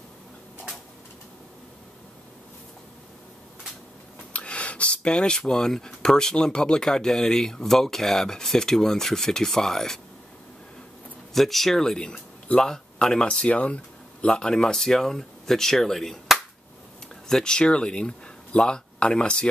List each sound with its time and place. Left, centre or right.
4.3 s speech: left; by 9.9 s centre
11.3 s speech: centre